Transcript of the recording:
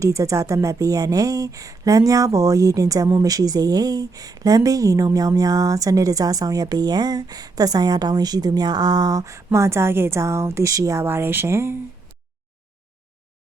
တိကျကျသတ်မှတ်ပေးရန်နဲ့လမ်းများပေါ်ရေတင်ကျန်မှုမရှိစေရေးလမ်းဘေးရေနှုံမြောင်းများစနစ်တကျဆောင်ရွက်ပေးရန်သက်ဆိုင်ရာတာဝန်ရှိသူများအားမှာကြားခဲ့ကြောင်းသိရှိရပါတယ်ရှင်။